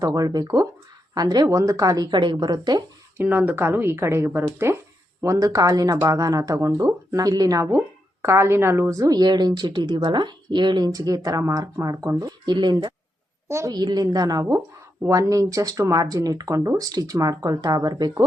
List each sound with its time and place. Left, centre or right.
0.0 s a woman's voice: right
1.5 s a woman's voice: right
3.2 s speech: right
5.2 s a woman's voice: right
7.7 s a woman's voice: right
13.5 s a woman's voice: right
13.7 s a woman's voice: right